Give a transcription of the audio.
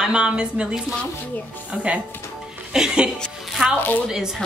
My mom is Millie's mom? Yes. Okay. How old is her